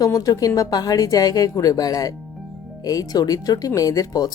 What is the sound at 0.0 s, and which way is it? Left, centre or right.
A woman's voice, left.